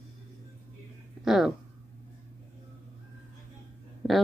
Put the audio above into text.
Oh. No.